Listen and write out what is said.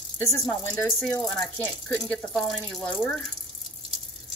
This is my windowsill, and I couldn't get the phone any lower.